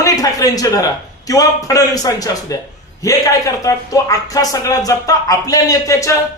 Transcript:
ठाकरेंचे धरा किंवा फडणवीसांचे असू द्या, हे काय करतात, तो अख्खा सगळा जत्ता आपल्या नेत्याच्या.